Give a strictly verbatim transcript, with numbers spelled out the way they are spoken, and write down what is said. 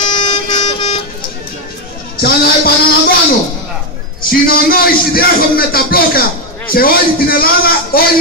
Ξαναεπαναλαμβάνω, συνεννόηση δέχομαι με τα μπλόκα σε όλη την Ελλάδα, όλη.